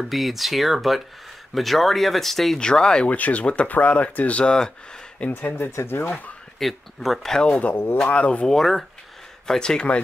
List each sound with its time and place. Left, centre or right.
0.0 s speech: centre
2.6 s speech: centre
3.1 s speech: left
5.9 s speech: left
6.6 s speech: centre
7.3 s speech: centre
7.7 s speech: left
8.0 s speech: left
8.5 s speech: centre; by 10.0 s left